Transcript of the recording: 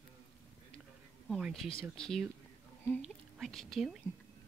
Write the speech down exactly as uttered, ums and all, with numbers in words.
Oh, aren't you so cute? Hmm? What you doing?